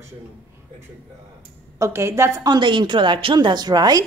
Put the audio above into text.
Okay, that's on the introduction, that's right.